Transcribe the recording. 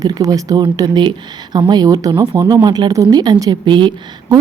దగ్గరికి వస్తూ ఉంటుంది. అమ్మ ఎవరితోనో ఫోన్లో మాట్లాడుతుంది అని చెప్పి.